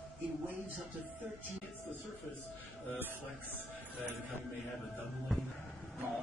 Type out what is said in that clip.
In waves up to 13 Hits the surface, flex, and you may have a doubling.